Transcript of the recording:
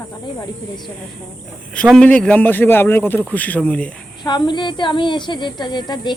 সকালেই বাড়ি ফিরেছি আমরা সবাই। সব মিলিয়ে গ্রামবাসী বা আপনারা কতটা খুশি সব মিলিয়ে? সব মিলিয়ে তো আমি এসে যেটা যেটা।